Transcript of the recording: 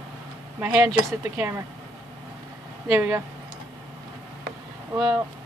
My hand just hit the camera. There we go. Well,